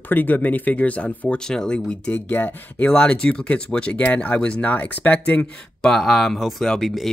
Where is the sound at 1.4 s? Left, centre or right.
Centre.